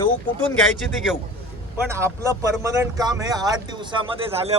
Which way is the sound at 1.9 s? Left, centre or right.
Centre.